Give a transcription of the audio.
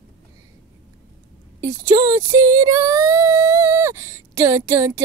It's John Cena! Dun dun.